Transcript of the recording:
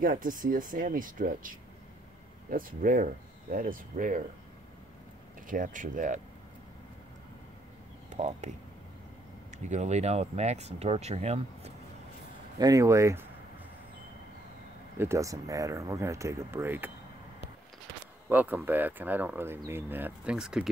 Got to see a Sammie stretch. That's rare. That is rare to capture that. Pawpy. You gonna lay down with Max and torture him? Anyway, it doesn't matter. We're gonna take a break. Welcome back, and I don't really mean that. Things could get